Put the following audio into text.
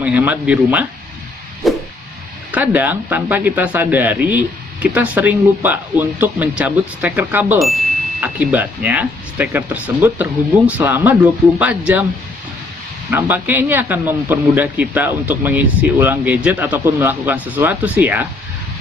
Menghemat di rumah? Kadang tanpa kita sadari, kita sering lupa untuk mencabut steker kabel. Akibatnya, steker tersebut terhubung selama 24 jam. Nampaknya ini akan mempermudah kita untuk mengisi ulang gadget ataupun melakukan sesuatu sih ya.